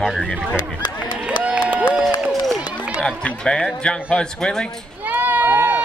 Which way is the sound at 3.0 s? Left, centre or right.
Centre.